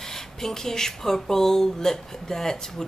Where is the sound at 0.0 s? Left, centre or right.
Centre.